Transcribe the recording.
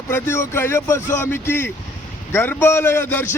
ప్రతి ఒక్క అయ్యప్ప స్వామికి గర్భాలయ దర్శనం.